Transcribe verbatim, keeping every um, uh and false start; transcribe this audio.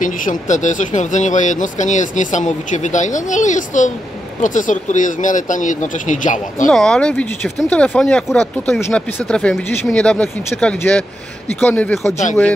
pięćdziesiąt T to jest ośmiordzeniowa jednostka, nie jest niesamowicie wydajna, no ale jest to procesor, który jest w miarę tani, jednocześnie działa. Tak? No, ale widzicie, w tym telefonie akurat tutaj już napisy trafiają. Widzieliśmy niedawno Chińczyka, gdzie ikony wychodziły. Tak,